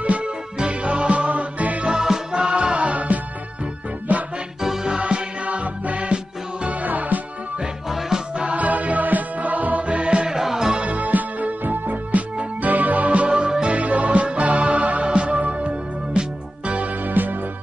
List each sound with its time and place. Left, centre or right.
0.0 s music: right
4.8 s music: right
8.5 s music: right
10.3 s music: centre
10.7 s music: right
13.5 s music: right
13.7 s music: right
17.0 s music: right